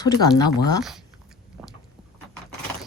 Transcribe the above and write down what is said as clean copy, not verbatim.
소리가 안 나, 뭐야?